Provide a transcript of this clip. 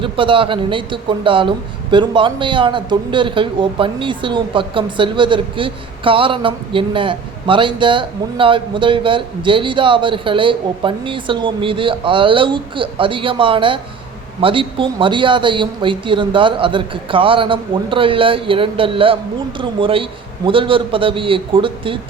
இருப்பதாக நினைத்து கொண்டாலும் பெரும்பான்மையான தொண்டர்கள் ஓ பன்னீர்செல்வம் பக்கம் செல்வதற்கு காரணம் என்ன? மறைந்த முன்னாள் முதல்வர் ஜெயலலிதா அவர்களே ஓ பன்னீர்செல்வம் மீது அளவுக்கு அதிகமான மதிப்பும் மரியாதையும் வைத்திருந்தார். அதற்கு காரணம் ஒன்றல்ல இரண்டல்ல, 3 முறை முதல்வர் பதவியை கொடுத்து.